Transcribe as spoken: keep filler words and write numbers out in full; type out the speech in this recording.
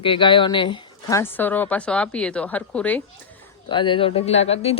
કે ગાયોને ઘાસ સરો પાછો આપીએ તો હરખું રહે. તો આજે જો ઢગલા કરી દીધા.